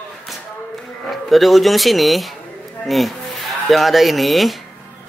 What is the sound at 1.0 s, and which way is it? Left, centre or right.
Speech, centre.